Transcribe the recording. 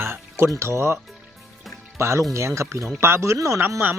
ก้นถอ ปลาลงแหงครับพี่น้อง ปลาบืนเนาะ นำมา